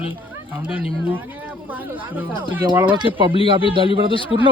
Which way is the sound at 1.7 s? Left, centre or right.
Centre.